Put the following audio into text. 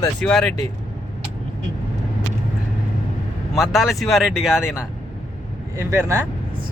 శివారెడ్డి, మద్దాల శివారెడ్డి కాదేనా? ఏం పేరునా?